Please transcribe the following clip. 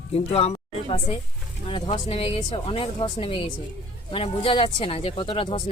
কিন্তু আমরা পাশে মানে ধস নেমে গেছে, অনেক ধস নেমে গেছে, মানে বোঝা যাচ্ছে না যে কতটা ধস।